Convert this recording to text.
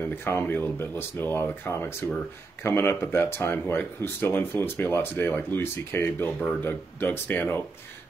Into comedy a little bit, listened to a lot of the comics who were coming up at that time, who still influenced me a lot today, like Louis C.K., Bill Burr, Doug Stanhope.